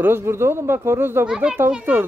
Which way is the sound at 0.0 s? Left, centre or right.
Right.